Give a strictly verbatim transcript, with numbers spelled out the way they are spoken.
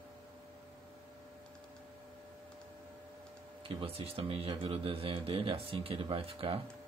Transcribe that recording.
Que vocês também já viram o desenho dele, assim que ele vai ficar.